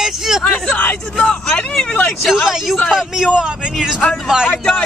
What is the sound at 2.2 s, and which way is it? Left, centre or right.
Speech, centre.